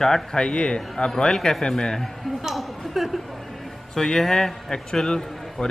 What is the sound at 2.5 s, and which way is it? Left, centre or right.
Speech, centre.